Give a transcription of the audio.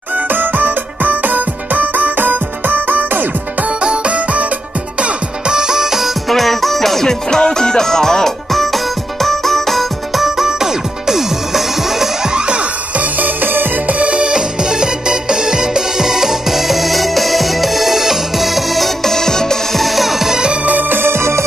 各位表现超级的好。